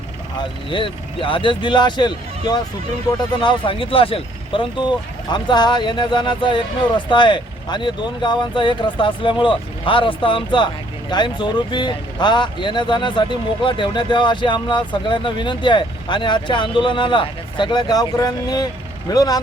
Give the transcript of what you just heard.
हे आदेश दिला असेल किंवा सुप्रीम कोर्टाचं नाव सांगितलं असेल, परंतु आमचा हा येण्या जाण्याचा एकमेव रस्ता आहे आणि दोन गावांचा एक रस्ता असल्यामुळं हा रस्ता आमचा कायमस्वरूपी हा येण्या जाण्यासाठी मोकळा ठेवण्यात यावा अशी आम्हाला सगळ्यांना विनंती आहे. आणि आजच्या आंदोलनाला सगळ्या गावकऱ्यांनी मिळून.